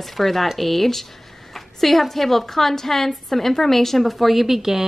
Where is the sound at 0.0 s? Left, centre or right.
Centre.